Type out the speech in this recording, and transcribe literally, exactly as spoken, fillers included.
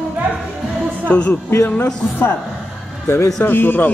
Son sus piernas, Kusat. Cabeza, su rabo.